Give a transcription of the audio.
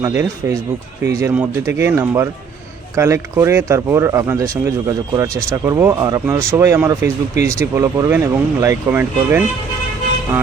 আপনাদের ফেসবুক পেজের মধ্যে থেকে নাম্বার কালেক্ট করে তারপর আপনাদের সঙ্গে যোগাযোগ করার চেষ্টা করব। আর আপনারা সবাই আমার ফেসবুক পেজটি ফলো করবেন এবং লাইক কমেন্ট করবেন।